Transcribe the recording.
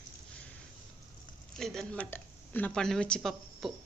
ఇదన్నమాట నా పండుమిర్చి పప్పు.